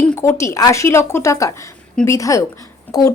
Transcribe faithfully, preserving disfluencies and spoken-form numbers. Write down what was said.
কোটি আশি লক্ষ টাকার বিধায়ক।